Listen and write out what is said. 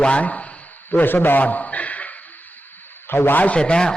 วาย พระเวสสันดร ถวายเสร็จแล้ว